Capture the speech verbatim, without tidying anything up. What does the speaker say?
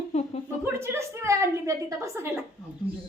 मग खुर्ची नसती वेळ आणली मी तिथं बसायला. अहो, तुमच्या.